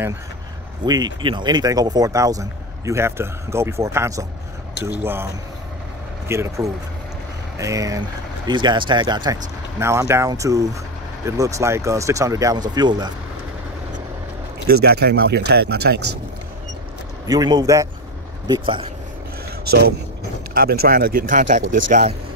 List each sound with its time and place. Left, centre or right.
0.8 s speech: centre
14.7 s speech: right
17.3 s speech: centre
20.5 s speech: right